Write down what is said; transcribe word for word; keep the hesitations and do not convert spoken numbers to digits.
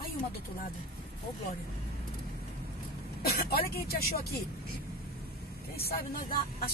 Aí uma do outro lado. Ô, Glória. Olha o que a gente achou aqui. Quem sabe nós dá a